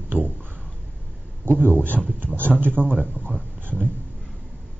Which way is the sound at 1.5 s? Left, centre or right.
Right.